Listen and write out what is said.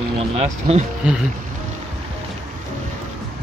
One last time.